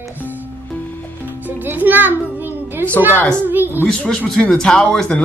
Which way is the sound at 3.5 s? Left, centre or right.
Right.